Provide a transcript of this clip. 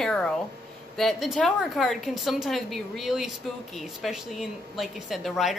Tarot, that the Tower card can sometimes be really spooky, especially in, like you said, the Rider.